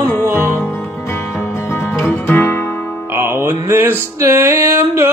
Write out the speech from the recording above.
The wall. Oh, in this damned